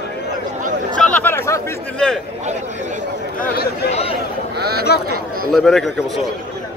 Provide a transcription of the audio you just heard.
ان شاء الله فرع عشرات بإذن الله. الله يبارك لك يا أبو صالح.